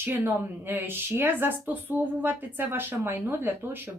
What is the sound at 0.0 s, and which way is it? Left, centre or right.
Speech, right.